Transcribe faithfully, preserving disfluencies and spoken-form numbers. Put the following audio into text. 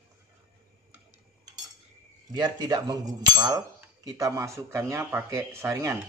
Biar tidak menggumpal, kita masukkannya pakai saringan.